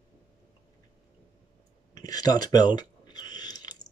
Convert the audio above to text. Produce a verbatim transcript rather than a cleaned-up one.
Start to build.